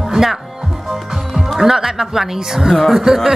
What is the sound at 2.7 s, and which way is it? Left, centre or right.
Speech, centre.